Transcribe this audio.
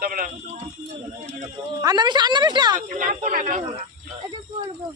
আর name is না, আর name is না।